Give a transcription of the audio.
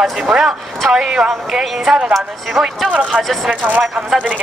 가지고요. 저희와 함께 인사를 나누시고 이쪽으로 가주셨으면 정말 감사드리겠습니다.